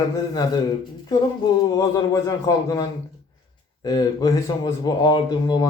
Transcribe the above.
Nədir? Görüm bu Azərbaycan xalqının bu heç olmasa bu ardımlı olan.